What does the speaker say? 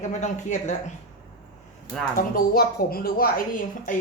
ก็ไม่ต้องเครียดแล้ว ต้องดูว่าผมหรือว่าไอ้นี่ไอ